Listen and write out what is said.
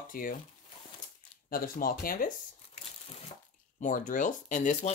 To you. Another small canvas, more drills, and this one